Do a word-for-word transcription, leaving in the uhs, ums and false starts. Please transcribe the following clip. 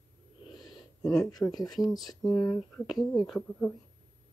And natural caffeine, sixty milligrams per a cup of coffee.